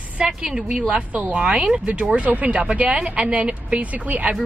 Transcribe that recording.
Second we left the line, the doors opened up again, and then basically everyone